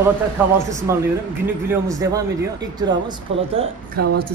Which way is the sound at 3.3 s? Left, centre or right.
Right.